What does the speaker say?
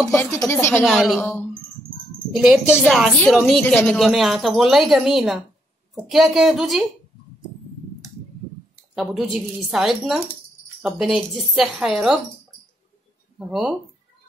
اللي هي بتتلزق من حاجة عليه. ورا. اللي هي بتلزق على دي وبتتلزق السيراميك يا من ورا. جماعة. طب والله جميلة. فكيها كده يا دودي. أبو دودي بيساعدنا، ربنا يديه الصحة يا رب. اهو.